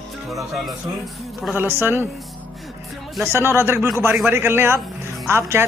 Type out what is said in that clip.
थोड़ा सा लहसुन, थोड़ा सा लहसुन, लहसुन और अदरक बिल्कुल बारीक बारीक कर लें आप। आप चाहे।